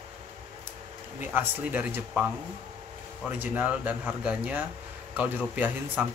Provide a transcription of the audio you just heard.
Ini asli dari Jepang, original, dan harganya kalau dirupiahin sampai